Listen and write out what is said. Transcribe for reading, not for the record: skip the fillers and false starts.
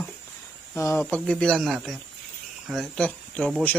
Pagbibilan natin. Ito, troubleshoot.